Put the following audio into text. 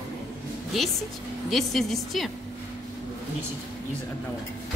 10? 10 из 10? 10 из 1.